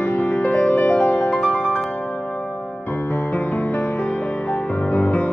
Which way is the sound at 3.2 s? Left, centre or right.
Left.